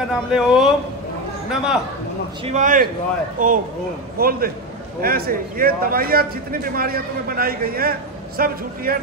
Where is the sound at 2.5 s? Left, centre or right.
Right.